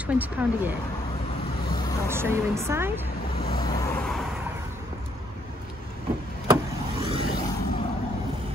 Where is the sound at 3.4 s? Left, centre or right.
Centre.